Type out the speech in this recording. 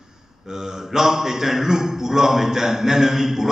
L'homme est un loup pour l'homme, est un ennemi pour